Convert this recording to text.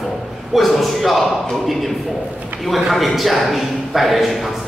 氟。为什么需要有一点点氟？因为它可以降低 dielectric constant。